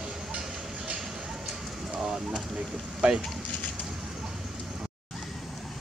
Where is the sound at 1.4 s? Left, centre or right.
Centre.